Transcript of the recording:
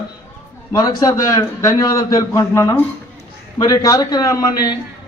మరొకసారి ధన్యవాదాలు తెలుపుకుంటున్నాను. మరి ఈ కార్యక్రమాన్ని.